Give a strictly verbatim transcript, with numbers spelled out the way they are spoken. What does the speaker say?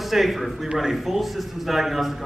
Safer if we run a full systems diagnostic.